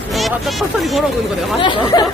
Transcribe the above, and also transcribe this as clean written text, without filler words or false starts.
아까 천천히 걸어오고 있는 거 내가 봤어.